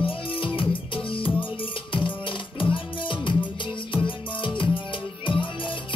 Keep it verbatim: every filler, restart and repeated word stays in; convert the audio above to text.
You.